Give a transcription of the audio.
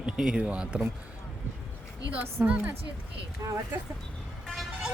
ఇది మాత్రం. ఇది వస్తుందా నా చేతికి? వచ్చేస్తా.